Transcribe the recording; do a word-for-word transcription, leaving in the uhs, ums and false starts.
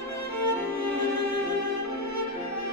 (no speech)